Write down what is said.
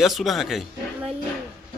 Ya suna haka? Mani.